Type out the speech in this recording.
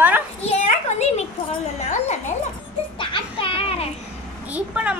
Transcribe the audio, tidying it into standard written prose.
எனக்கு வந்து இன்னைக்கு பிறந்த நாள், அதனால ஸ்டார்ட். இப்போ நம்ம.